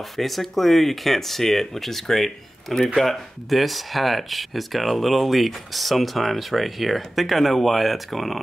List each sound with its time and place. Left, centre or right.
0.2 s speech: centre